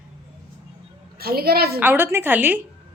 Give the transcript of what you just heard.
खाली करा अजून. आवडत नाही खाली.